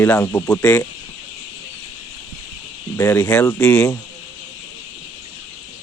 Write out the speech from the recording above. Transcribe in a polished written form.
Nila ang puputi. Very healthy.